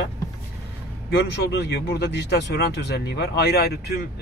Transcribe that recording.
Görmüş olduğunuz gibi burada dijital surround özelliği var. Ayrı ayrı tüm